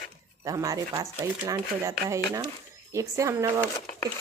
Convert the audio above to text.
तो हमारे पास कई प्लांट हो जाता है ये ना। एक से हम ना।